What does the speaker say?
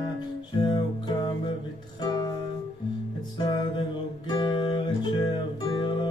שהוקם בבטחה, לצד הגרוגרת שאוויר.